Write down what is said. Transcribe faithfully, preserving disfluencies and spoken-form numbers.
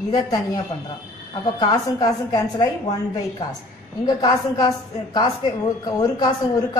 இதை தனியாக பண்ணுறோம். அப்போ காசும் காசும் கேன்சல் ஆகி one by cos. இங்கே காசும் காசு காசு ஒரு காசும் ஒரு.